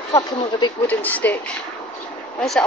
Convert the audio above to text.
Fuck 'em with a big wooden stick. Where's that?